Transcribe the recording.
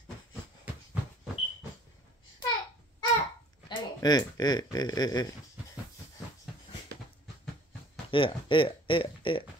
Ea, ea, ea, ea, ea.